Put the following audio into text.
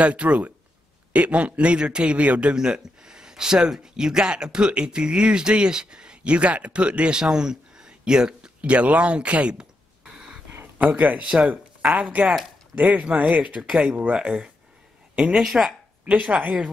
Go through it. It won't, neither TV will do nothing. So you got to put, if you use this, you got to put this on your long cable. Okay, so I've got, there's my extra cable right there. And this right here is